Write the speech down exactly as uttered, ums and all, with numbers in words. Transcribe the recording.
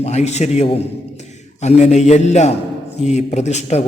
ഐശ്വര്യവും അങ്ങനെ എല്ലാം ഈ പ്രതിഷ്ഠ.